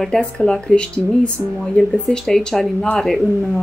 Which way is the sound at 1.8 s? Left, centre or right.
Centre.